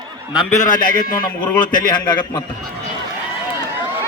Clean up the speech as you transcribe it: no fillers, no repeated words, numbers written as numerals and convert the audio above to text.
ನಂಬಿದ್ರ ಅಲ್ಲಿ ಆಗೈತ್ ನೋಡ್, ನಮ್ಮ ಗುರುಗಳು ತಲಿ ಹಂಗಾಗತ್ ಮತ್ತ.